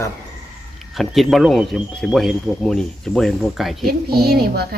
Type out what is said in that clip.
คันจิตบ่ลงสิบ่เห็นพวกหมู่นี้สิบ่เห็นพวกกายทิพย์ เห็นผีนี่บ่คะ